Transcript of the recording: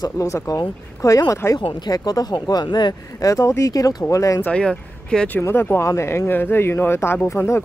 老實講，佢係因為睇韓劇覺得韓國人咩多啲基督徒嘅靚仔啊，其實全部都係掛名嘅，即係原來大部分都係。